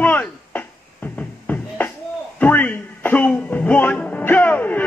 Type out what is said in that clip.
1, 3, 2, 1, go!